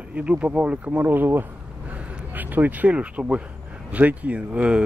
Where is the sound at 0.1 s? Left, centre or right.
Centre.